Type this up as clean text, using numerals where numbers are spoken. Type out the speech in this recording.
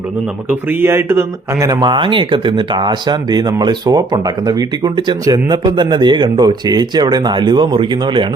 കൊണ്ടുവന്ന് നമുക്ക് ഫ്രീ ആയിട്ട് തന്നു. അങ്ങനെ മാങ്ങയൊക്കെ തിന്നിട്ട് ആശാൻ ദേ നമ്മളെ സോപ്പ് ഉണ്ടാക്കുന്ന വീട്ടിൽ കൊണ്ട് ചെന്നപ്പം തന്നെ ദേ കണ്ടോ, ചേച്ചി അവിടെ നിന്ന് അലുവ മുറിക്കുന്ന പോലെയാണ്.